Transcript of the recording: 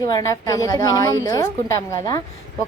1.5 KG అయితే minimum చేసుకుంటాం కదా.